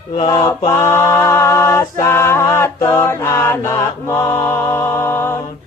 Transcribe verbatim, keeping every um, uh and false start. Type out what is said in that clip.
Lapasahaton anak mon.